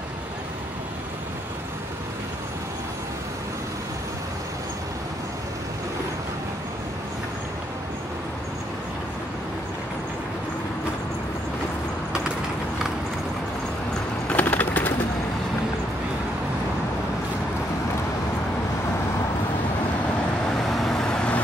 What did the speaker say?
(no speech)